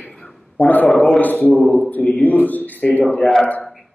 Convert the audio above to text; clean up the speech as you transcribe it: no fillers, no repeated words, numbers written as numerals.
One of our goals is to use state-of-the-art